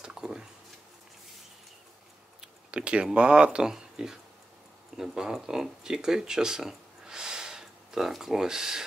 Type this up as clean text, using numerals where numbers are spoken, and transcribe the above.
Такої. Таких багато, їх небагато. Тікають часи. Так, ось.